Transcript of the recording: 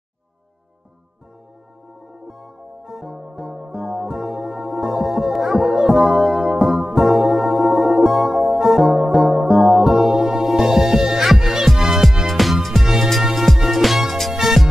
(no speech)